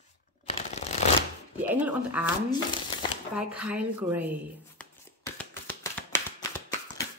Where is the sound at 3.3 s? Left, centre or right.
Centre.